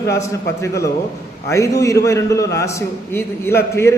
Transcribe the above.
రాసిన పత్రికలో 5:22లో రాసి ఇలా క్లియర్.